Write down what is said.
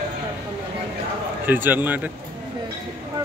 കുഴപ്പമൊന്നുമില്ല. ചേച്ചേട്ടനായിട്ട്?